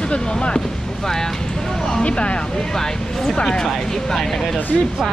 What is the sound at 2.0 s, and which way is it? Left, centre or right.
Speech, left.